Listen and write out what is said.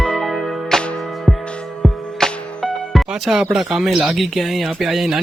પાછા આપણા કામે લાગી ગયા. અહીં આપે અહીંયા.